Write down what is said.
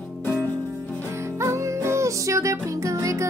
I'm the sugar pink liquor.